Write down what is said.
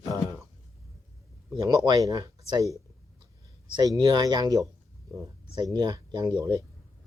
หยังมาอ่อยนะใส่เหงื่ออย่างเดียว ใส่เหงื่ออย่างเดียวเลย